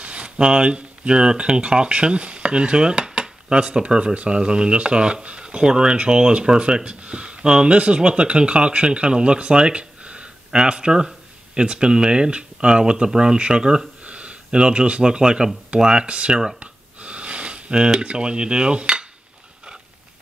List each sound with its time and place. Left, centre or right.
0.0 s speech: right
14.0 s speech: right
16.5 s a sound: right